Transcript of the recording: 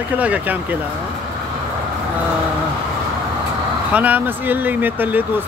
Kiloga kam keladi. Xonamiz 50 metrli do'stlar.